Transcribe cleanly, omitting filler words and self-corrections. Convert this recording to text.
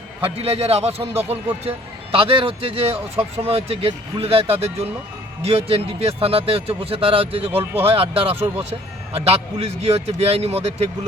Fertiliser আবাসন দখল করছে, তাদের হচ্ছে যে সবসময় হচ্ছে গেট খুলে দেয় তাদের জন্য। গিয়ে হচ্ছে এনডিপিএস থানাতে হচ্ছে বসে তারা হচ্ছে যে গল্প হয়, আড্ডার আসর বসে। আর ডাক পুলিশ গিয়ে হচ্ছে বেআইনি মদের ঠেকগুলো।